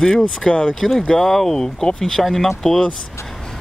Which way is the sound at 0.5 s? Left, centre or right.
Centre.